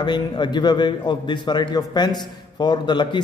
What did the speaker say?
Having a giveaway of this variety of pens for the lucky